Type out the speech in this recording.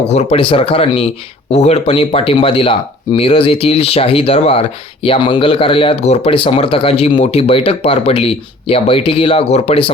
घोरपडे सरकारांनी उघडपणे पाठिंबा दिला. मिरज येथील शाही दरबार या मंगल कार्यालयात घोरपडे समर्थकांची मोठी बैठक पार पडली. या बैठकीला घोरपडे.